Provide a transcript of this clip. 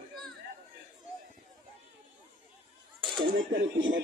চমৎকার একটি শট।